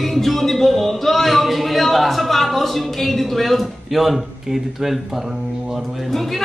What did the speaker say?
Yung Juni Boko. So ayun, bumili ako ng sapatos, yung KD12. Yun, KD12 parang one way. Nung